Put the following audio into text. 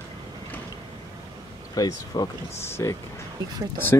Place is fucking sick. Soon.